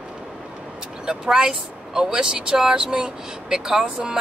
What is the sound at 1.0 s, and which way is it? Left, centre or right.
Speech, centre.